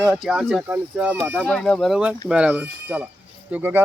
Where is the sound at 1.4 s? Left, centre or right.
Centre.